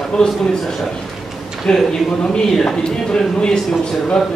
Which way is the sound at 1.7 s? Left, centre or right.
Centre.